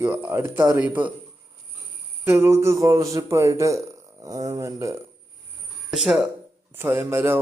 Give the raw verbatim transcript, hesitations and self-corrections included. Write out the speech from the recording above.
അടുത്ത അറിയിപ്പ്, കുട്ടികൾക്ക് സ്കോളർഷിപ്പായിട്ട് വേണ്ട സ്വയംവര.